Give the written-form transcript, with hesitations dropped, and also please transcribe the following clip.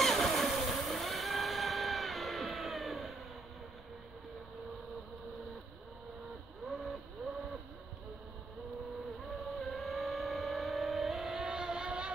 (no speech)